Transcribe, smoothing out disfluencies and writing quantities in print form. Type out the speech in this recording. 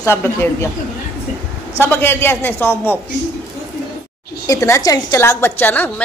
सब बखेर दिया, सब बखेर दिया इसने सौंफ मोफ। इतना चंट चलाक बच्चा ना।